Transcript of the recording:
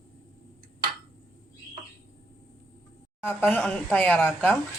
അപ്പം തയ്യാറാക്കാം.